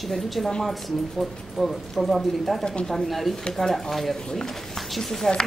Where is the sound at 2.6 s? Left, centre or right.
Left.